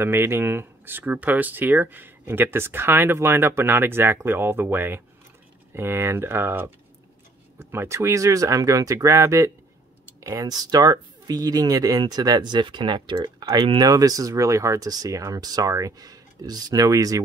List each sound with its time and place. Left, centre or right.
0.0 s speech: right
10.2 s speech: right
13.7 s speech: right
14.9 s speech: right